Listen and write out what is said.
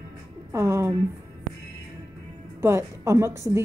But amongst